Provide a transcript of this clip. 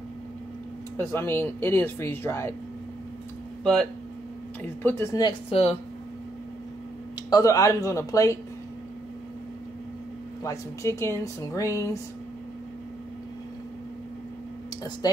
Because, I mean, it is freeze-dried. But if you put this next to other items on the plate, like some chicken, some greens, a steak.